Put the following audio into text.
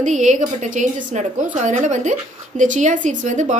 வந்து ஏகப்பட்ட சேஞ்சஸ் நடக்கும். ஸோ அதனால் வந்து இந்த சியா சீட்ஸ் வந்து.